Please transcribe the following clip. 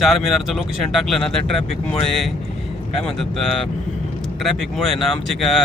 चार मिनारचं लोकेशन टाकलं ना, त्या ट्रॅफिकमुळे, काय म्हणतात, ट्रॅफिकमुळे ना आमचे का.